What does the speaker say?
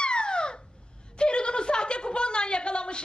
Feridun'u sahte kupondan yakalamış.